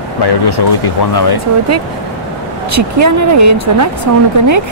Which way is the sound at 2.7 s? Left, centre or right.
Right.